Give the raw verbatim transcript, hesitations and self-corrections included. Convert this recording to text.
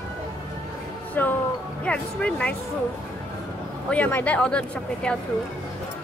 So yeah, this is really nice food. Oh yeah, my dad ordered char kway teow too.